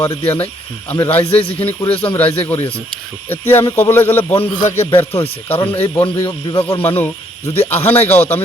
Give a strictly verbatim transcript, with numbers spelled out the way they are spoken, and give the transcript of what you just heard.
দিয়া নাই। আমি ৰাইজে যিখিনি কৰি আছোঁ, আমি ৰাইজে কৰি আছোঁ। এতিয়া আমি ক'বলৈ গ'লে বন বিভাগে ব্যৰ্থ হৈছে, কাৰণ এই বন বিভাগৰ মানুহ যদি অহা নাই গাঁৱত, আমি।